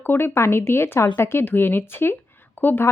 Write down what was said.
করে পানি দিয়ে চালটাকে ধুয়ে নিচ্ছি। খুব ভালো।